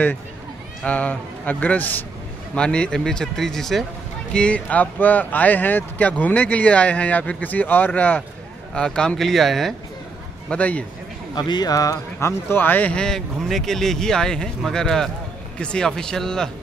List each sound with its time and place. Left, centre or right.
0.8 s speech: centre
10.5 s speech: centre
11.3 s speech: left
11.7 s speech: left
12.9 s speech: centre